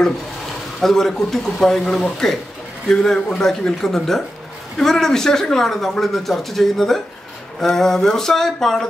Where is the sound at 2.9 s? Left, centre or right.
Centre.